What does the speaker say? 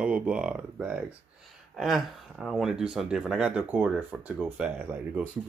Blah, blah, blah, bags. I want to do something different. I got the quarter to go fast, like to go super.